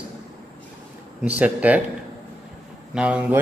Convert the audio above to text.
Inserted. Now I am going.